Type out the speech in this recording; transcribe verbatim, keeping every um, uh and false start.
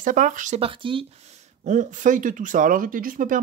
Ça marche, c'est parti. On feuillete tout ça. Alors je vais peut-être juste me permettre.